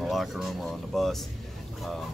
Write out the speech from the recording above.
The locker room or on the bus.